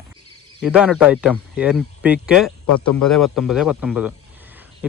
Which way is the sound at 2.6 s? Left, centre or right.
Left.